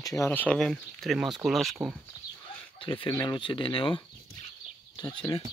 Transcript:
Și iarăși avem trei masculași cu trei femeluțe de neo. Uitați-le.